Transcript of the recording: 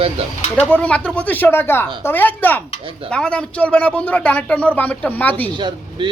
এটা পড়বে মাত্র 2500 টাকা। তবে একদম দামাদাম চলবে না বন্ধুরা। ডানেরটা নর, বামেরটা মাদি।